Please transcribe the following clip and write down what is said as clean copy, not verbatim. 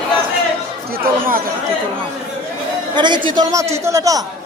চিতল মাছ, এটা চিতল মাছ। এটা কি চিতল মাছ? চিতল এটা।